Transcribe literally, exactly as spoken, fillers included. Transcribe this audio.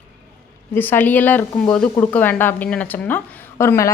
இது சளியெல்லாம் இருக்கும்போது கொடுக்க வேண்டாம் அப்படின்னு நினச்சோம்னா ஒரு மிளகா.